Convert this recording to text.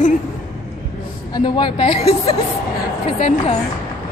And the White Bears presenter.